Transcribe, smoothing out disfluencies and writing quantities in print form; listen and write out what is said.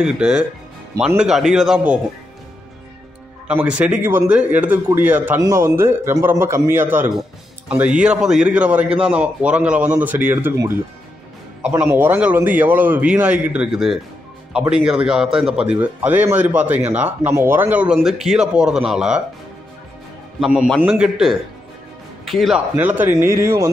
மண்ணுக்கு அடியில் தான் போகும். நமக்கு செடிக்கு வந்து எடுத்துக்கக்கூடிய தன்மை வந்து ரொம்ப ரொம்ப கம்மியாக தான் இருக்கும். அந்த ஈரப்பதம் இருக்கிற வரைக்கும் தான் அந்த உரங்களை வந்து அந்த செடி எடுத்துக்க முடியும். அப்போ நம்ம உரங்கள் வந்து எவ்வளவு வீணாகிக்கிட்டு இருக்குது அப்படிங்கிறதுக்காகத்தான் இந்த பதிவு. அதே மாதிரி பார்த்தீங்கன்னா நம்ம உரங்கள் வந்து கீழே போகிறதுனால நம்ம மண்ணும் கெட்டு கீழே நிலத்தடி நீரையும் வந்து.